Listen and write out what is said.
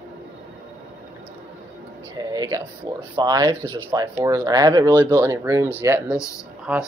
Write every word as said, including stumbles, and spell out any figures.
Okay, got floor five, because there's five floors. I haven't really built any rooms yet in this.